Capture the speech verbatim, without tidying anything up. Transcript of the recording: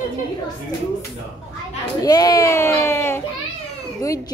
Yeah! Good.